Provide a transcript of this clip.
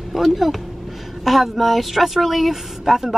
Oh no. I have my Stress Relief Bath &